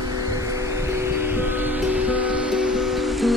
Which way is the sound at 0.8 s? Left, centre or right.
Right.